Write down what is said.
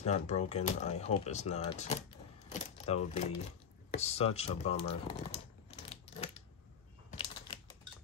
Not broken. I hope it's not. That would be such a bummer.